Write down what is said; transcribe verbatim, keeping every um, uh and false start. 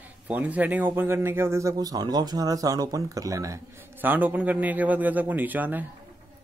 Phone की setting open करने के बाद आपको साउंड का ऑप्शन आ रहा है, साउंड ओपन कर लेना है। साउंड ओपन करने के बाद गाइस आपको नीचे आना है।